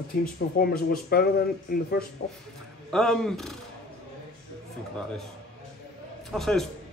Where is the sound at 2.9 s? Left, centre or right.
Centre.